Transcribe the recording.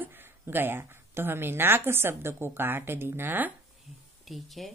गया। तो हमें नाक शब्द को काट देना है, ठीक है।